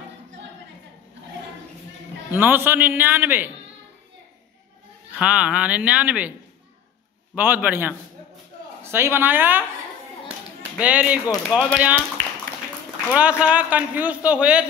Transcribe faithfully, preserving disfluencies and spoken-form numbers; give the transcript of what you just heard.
नौ सौ निन्यानवे, हाँ हाँ निन्यानवे, बहुत बढ़िया, सही बनाया, वेरी गुड, बहुत बढ़िया। थोड़ा सा कंफ्यूज तो हुए।